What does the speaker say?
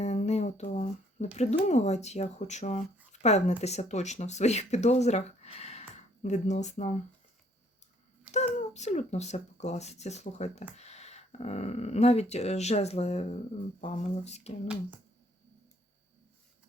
Не придумувати, я хочу впевнитися точно в своїх підозрах відносно. Та ну, абсолютно все по класиці, слухайте. Навіть жезли памеловські. Ну.